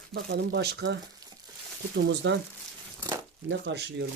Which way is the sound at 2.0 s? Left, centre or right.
Right.